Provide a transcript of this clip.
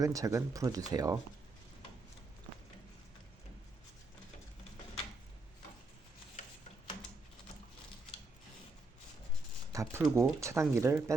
차근차근 풀어주세요. 다 풀고 차단기를